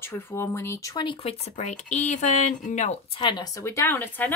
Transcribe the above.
We've won. We need 20 quid to break even. No, tenner. So we're down a tenner.